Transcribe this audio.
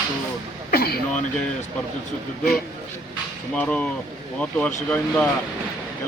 ಚುನಾವಣೆಗೆ ಸ್ಪರ್ಧಿಸುತ್ತಿದ್ದು, ಸುಮಾರು 30 ವರ್ಷಗಳಿಂದ.